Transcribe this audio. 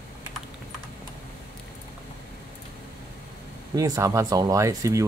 วิ่ง 3,200 CPU.